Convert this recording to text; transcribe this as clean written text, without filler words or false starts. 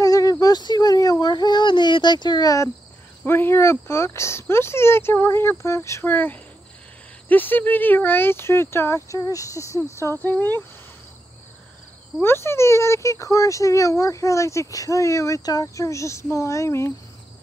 They mostly want to be a war hero, and they like their war hero books. Mostly like their war hero books were disability rights with doctors just insulting me. Mostly the etiquette course to be a war hero like to kill you with doctors just maligning me.